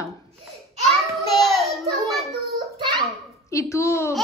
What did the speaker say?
Amei! Sou uma adulta. E tu,